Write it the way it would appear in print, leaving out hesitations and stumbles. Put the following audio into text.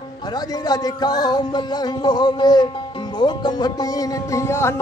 رج رج کھاؤ ملنگو وے، موکم دین دیاں۔